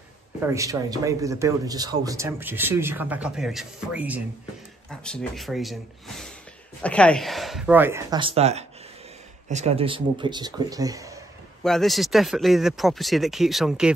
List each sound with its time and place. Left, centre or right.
0.4 s speech: centre